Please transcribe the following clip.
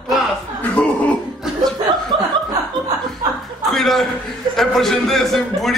Pas. Kujna e përshëndesim.